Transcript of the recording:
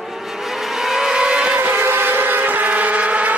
(no speech)